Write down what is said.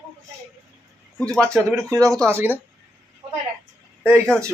খুঁজে পাচ্ছি না, তুমি একটু খুঁজে রাখো তো আছে কিনা। এইখানে ছিল।